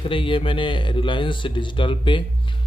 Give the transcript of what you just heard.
रहे हैं ये मैंने रिलायंस डिजिटल पे।